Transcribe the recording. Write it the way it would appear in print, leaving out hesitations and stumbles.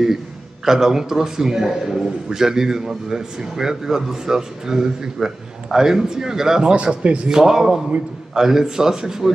Cada um trouxe uma, o Giannini uma 250 e o do Celso 350. Aí não tinha graça. cara. Nossa, TZ andava muito. A gente só se fudia.